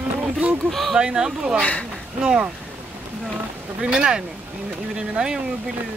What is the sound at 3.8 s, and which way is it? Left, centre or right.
Speech, right.